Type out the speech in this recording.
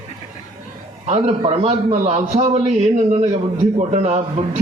ಆದ್ರೆ ಪರಮಾತ್ಮ ಲಾಲ್ಸಾಬಲ್ಲಿ ಏನು ನನಗೆ ಬುದ್ಧಿ ಕೊಟ್ಟನ, ಆ ಬುದ್ಧಿ.